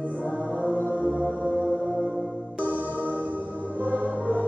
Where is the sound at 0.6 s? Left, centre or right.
Left.